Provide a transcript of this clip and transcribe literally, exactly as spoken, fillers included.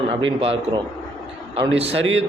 அப்படின்னு பார்க்கிறோம். அவனுடைய சரீரத்தில்.